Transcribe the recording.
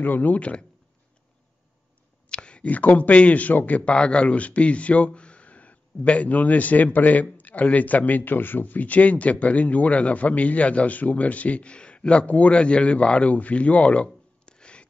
Lo nutre. Il compenso che paga l'ospizio, beh, non è sempre allettamento sufficiente per indurre una famiglia ad assumersi la cura di allevare un figliuolo.